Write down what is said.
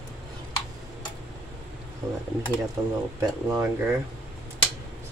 I'll let them heat up a little bit longer.